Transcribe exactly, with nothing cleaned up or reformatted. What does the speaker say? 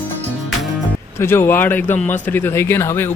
તો જો વાળ એકદમ મસ્ત રીતે થઈ ગયા ને હવે.